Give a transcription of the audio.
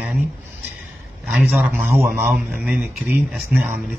يعني عايز اعرف ما هو معاهم من ال crane أثناء عملية.